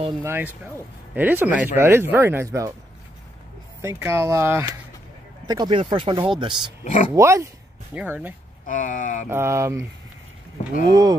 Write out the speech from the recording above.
Nice belt. It is a nice belt. It is a very nice belt. I think I'll be the first one to hold this. What? You heard me. Whoa.